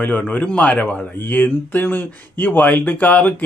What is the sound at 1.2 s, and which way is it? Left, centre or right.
A man's voice, left.